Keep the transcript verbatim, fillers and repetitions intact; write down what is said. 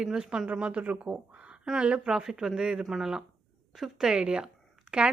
Invest பண்ணுற மாதிரி இருக்கும். ஆனால் நல்ல ப்ராஃபிட் வந்து இது பண்ணலாம். Fifth idea.